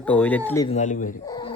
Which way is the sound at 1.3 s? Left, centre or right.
Centre.